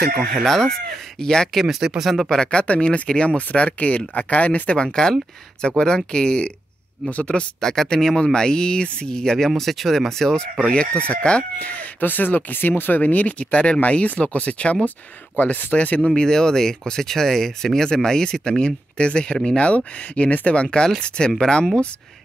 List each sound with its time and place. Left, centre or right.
0.5 s speech: centre
1.7 s speech: centre
2.2 s speech: left
4.8 s speech: centre
7.6 s speech: centre
9.6 s speech: centre
10.7 s speech: left
12.0 s speech: left
16.2 s speech: centre; by 20.6 s left
20.6 s speech: left